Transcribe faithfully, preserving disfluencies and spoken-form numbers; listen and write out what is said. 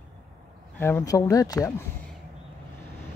Haven't sold that yet.